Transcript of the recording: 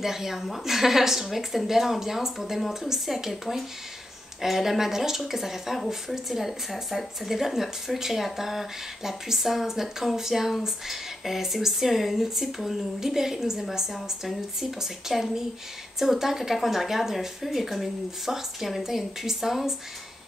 Derrière moi. Je trouvais que c'était une belle ambiance pour démontrer aussi à quel point le mandala, je trouve que ça réfère au feu, ça développe notre feu créateur, la puissance, notre confiance. C'est aussi un outil pour nous libérer de nos émotions, c'est un outil pour se calmer. Tu sais, autant que quand on regarde un feu, il y a comme une force, puis en même temps, il y a une puissance.